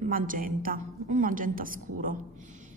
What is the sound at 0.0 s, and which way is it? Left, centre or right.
A woman's voice, right.